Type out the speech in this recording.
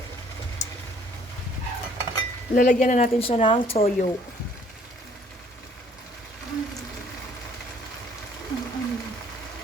Lalagyan na natin siya ng toyo.